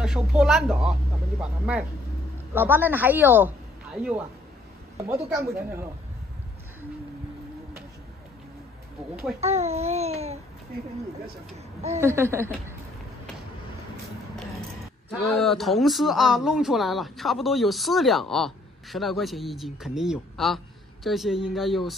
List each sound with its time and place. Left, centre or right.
0.0 s speech: centre
9.4 s babbling: right
12.0 s speech: centre
15.4 s speech: centre